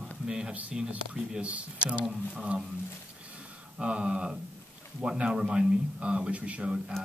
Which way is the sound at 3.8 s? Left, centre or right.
Right.